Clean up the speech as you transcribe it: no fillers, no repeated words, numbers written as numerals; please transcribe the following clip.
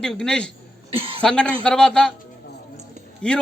విఘ్నేష్ సంఘటన తర్వాత. ఈ